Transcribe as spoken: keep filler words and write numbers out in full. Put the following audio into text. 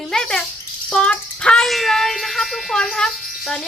ถึงได้แบบปลอดภัยเลยนะครับทุกคนครับ ตอนนี้